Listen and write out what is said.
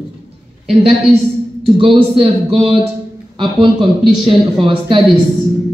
And that is to go serve God upon completion of our studies.